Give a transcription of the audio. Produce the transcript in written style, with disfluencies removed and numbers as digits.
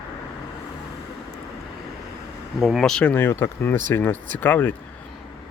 Бо машини його так не сильно цікавлять.